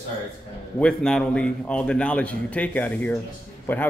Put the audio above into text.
With not only all the knowledge you take out of here, but how